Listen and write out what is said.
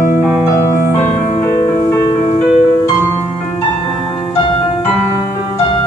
(no speech)